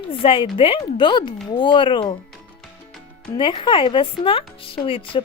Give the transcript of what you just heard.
Зайде до двору. Нехай весна швидше.